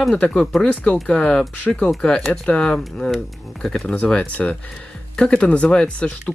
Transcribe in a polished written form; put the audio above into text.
Такое прыскалка, пшикалка, это, как это называется? Как это называется?